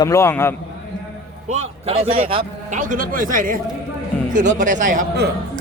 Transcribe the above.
สำรองครับ เพราะ บ่ได้ใส่ครับ เตาขึ้นรถบ่ได้ใส่เด้ ขึ้นรถบ่ได้ใส่ครับ เออ